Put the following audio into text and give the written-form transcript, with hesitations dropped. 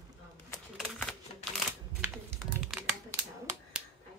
Children's fiction book written by Huda Patel.